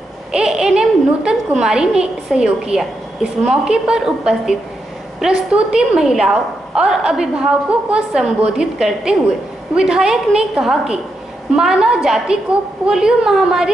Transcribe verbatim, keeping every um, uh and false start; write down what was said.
A N M नूतन कुमारी ने सहयोग किया। इस मौके पर उपस्थित प्रस्तुति महिलाओं और अभिभावकों को संबोधित करते हुए विधायक ने कहा कि मानव जाति को पोलियो महामारी।